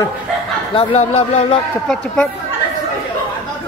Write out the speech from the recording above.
Lap, lap, lap, lap, lap. Cepat, cepat.